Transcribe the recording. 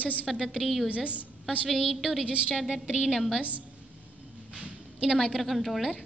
For the three users, first we need to register the three numbers in the microcontroller.